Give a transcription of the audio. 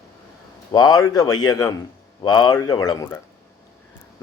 வாழ்க வையகம், வாழ்க வளமுடன்.